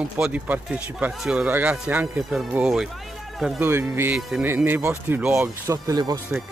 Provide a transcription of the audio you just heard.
Un po' di partecipazione, ragazzi, anche per voi, per dove vivete, nei vostri luoghi, sotto le vostre